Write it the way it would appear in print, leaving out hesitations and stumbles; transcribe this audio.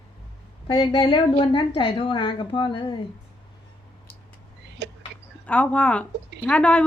ถ้าอยากได้เร็วด่วนทันใจโทรหากับพ่อเลย เอาพ่อฮานอย